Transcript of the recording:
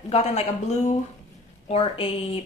Gotten like a blue or a